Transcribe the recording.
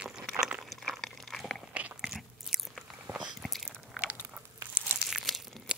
(no speech)